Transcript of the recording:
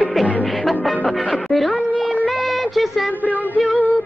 Per ogni me c'è sempre un più.